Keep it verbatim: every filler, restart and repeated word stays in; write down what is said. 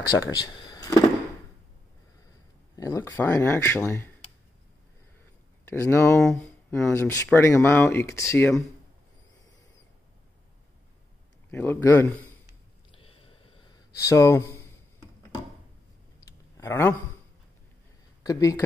Suckers. They look fine, actually. There's no, you know, as I'm spreading them out, you can see them. They look good. So, I don't know. Could be, could